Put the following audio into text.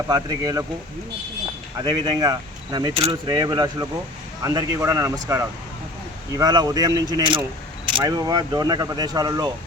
పాత్రికేయులకు, అదేవిధంగా నా మిత్రులు, శ్రేయోభిలాషులకు అందరికీ కూడా నా నమస్కారాలు. ఇవాళ ఉదయం నుంచి నేను మహబూబాబాద్, డోర్నకల్ ప్రదేశాలలో